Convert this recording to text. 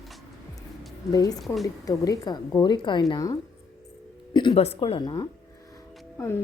ಬೇಯಿಸ್ಕೊಂಡಿದ್ದ ಗೋರಿಕಾಯಿನ ಬಸ್ಕೊಳ್ಳೋಣ.